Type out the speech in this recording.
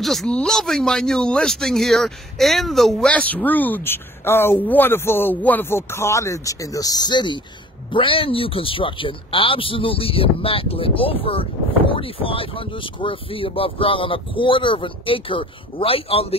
Just loving my new listing here in the West Rouge. Wonderful, wonderful cottage in the city. Brand new construction, absolutely immaculate, over 4,500 square feet above ground on a quarter of an acre right on the